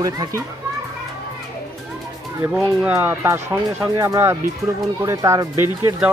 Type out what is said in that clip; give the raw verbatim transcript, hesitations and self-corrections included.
করে থাকি এবং তার সঙ্গে সঙ্গে আমরা বৃক্ষরোপণ করে তার ব্যারিকেড দেওয়া।